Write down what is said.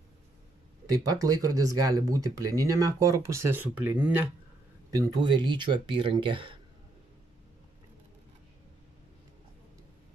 Taip pat laikrodis gali būti plieniniame korpuse su plienine pintų velyčių apyranke.